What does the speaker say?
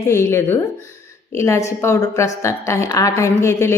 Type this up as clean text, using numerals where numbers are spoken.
వేయలేదు. ఇలాచీ పౌడర్ ప్రస్తుతం ఆ టైంకి అయితే.